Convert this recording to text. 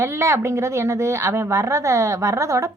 மெல்ல அப்படிங்கிறது என்னது? அவன் வர்றதோட.